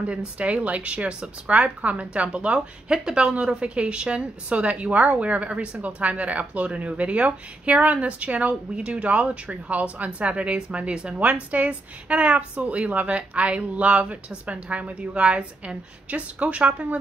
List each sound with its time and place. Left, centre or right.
0.0 s a woman's voice: right